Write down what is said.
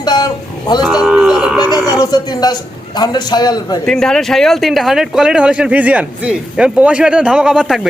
তিনটা Holstein ফ্রিজিয়ানের package আর হচ্ছে তিনটা 100 সাইয়ালের প্যাকেজ। তিনটা 100 সাইওয়াল, তিনটা 100 কোয়ালিটি হলস্টাইন ফ্রিজিয়ান। জি। এবং প্রবাসী ভাইদের ধামাকা অফার থাকবে।